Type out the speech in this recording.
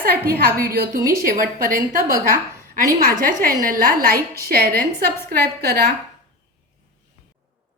त्यासाठी हा व्हिडिओ तुम्ही शेवटपर्यंत बघा आणि माझ्या चॅनलला like, share and subscribe करा.